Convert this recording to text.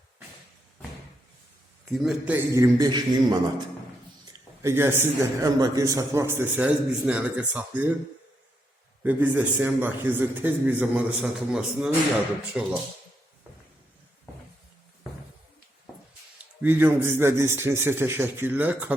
Qiymət də 25 min manat. Əgər siz də əmlakını satmaq istəsəniz, bizlə əlaqə saxlayın və biz də sizin əmlakınızın tez bir zamanda satılmasından yardımçı olaq. Videomuzu izlədiyiniz üçün sizə təşəkkürlər.